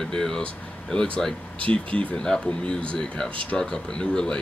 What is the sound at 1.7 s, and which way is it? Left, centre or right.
Speech, left.